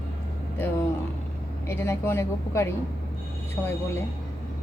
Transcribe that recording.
তো এটা নাকি অনেক উপকারী সবাই বলে।